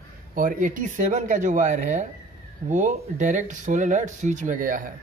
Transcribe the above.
और 87 का जो वायर है वो direct solenoid switch में गया है।